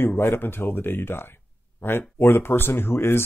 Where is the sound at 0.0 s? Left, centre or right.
Left.